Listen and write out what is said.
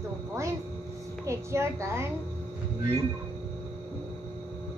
2 points. It's your turn. Game.